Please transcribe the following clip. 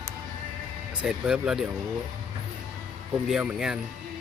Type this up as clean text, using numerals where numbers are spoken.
เสร็จปุ๊บแล้วเดี๋ยว ปุ่มเดียวเหมือนกัน